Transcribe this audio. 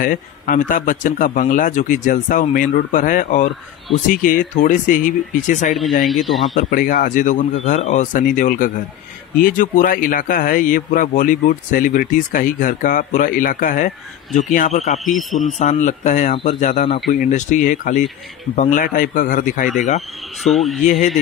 है अमिताभ बच्चन का बंगला, जो कि जलसा और मेन रोड पर है। और उसी के थोड़े से ही पीछे साइड में जाएंगे तो वहाँ पर पड़ेगा अजय देवगन का घर और सनी देओल का घर। ये जो पूरा इलाका है ये पूरा बॉलीवुड सेलिब्रिटीज़ का ही घर का पूरा इलाका है, जो कि यहाँ पर काफ़ी सुनसान लगता है। यहाँ पर ज़्यादा ना कोई इंडस्ट्री है, खाली बंगला टाइप का घर दिखाई देगा। सो ये है।